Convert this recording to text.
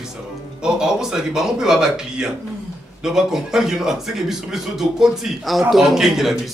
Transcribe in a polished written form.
Aobosanaki bango mpe baclient, donc bacomprendre que seke biso tokoti, aokengela biso.